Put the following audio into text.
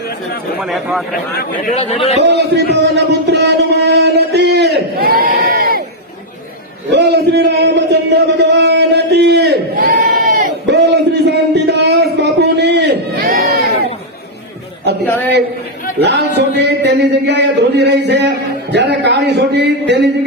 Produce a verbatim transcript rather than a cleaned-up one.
બોલ શ્રી પવન પુત્ર હનુમાન કી, બોલ શ્રી રામચંદ્ર ભગવાન કી, બોલ શ્રી શાંતિદાસ બાપુની. અત્યારે લાલ સોટી તેની જગ્યાએ ધ્રુજી રહી છે, જ્યારે કાળી સોટી તેની જગ્યાએ.